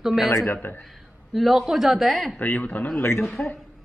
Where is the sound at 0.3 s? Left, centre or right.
Left.